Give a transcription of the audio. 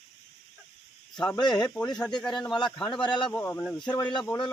साबळे हे पोलीस अधिकाऱ्यांनी मला खांडबाऱ्याला म्हणजे विसरवाडीला बोलवलं.